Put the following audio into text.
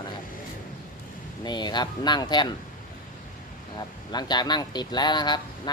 นะครับ นี่ครับนั่งแท่น นะครับหลังจากนั่งติดแล้วนะครับ